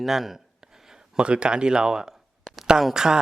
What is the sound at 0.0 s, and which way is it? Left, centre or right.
Speech, centre.